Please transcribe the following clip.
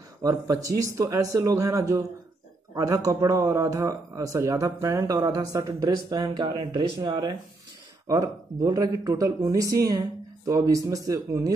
और 25 तो ऐसे लोग हैं ना जो आधा कपड़ा और आधा पैंट और आधा शर्ट ड्रेस पहन के आ रहे हैं, ड्रेस में आ रहे हैं, और बोल रहे हैं कि टोटल 19 ही हैं। तो अब इसमें से 19।